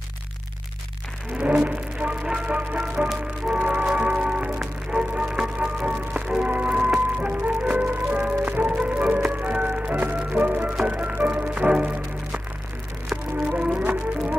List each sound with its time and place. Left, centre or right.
1.4 s music: right